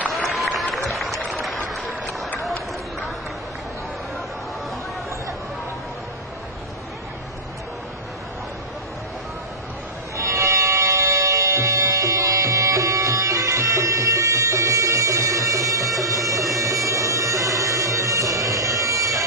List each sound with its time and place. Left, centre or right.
0.2 s applause: centre
0.8 s a sound: centre
10.1 s music: right
16.1 s bagpipes: right